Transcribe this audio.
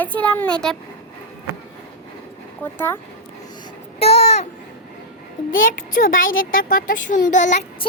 বলছিলাম না এটা কোথা। তো দেখছো বাইরেটা কত সুন্দর লাগছে।